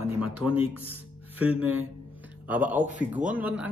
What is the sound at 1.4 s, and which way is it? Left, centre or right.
A man's voice, centre.